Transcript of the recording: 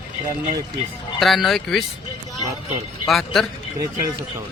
9321. 9321. 72. 72. 4357.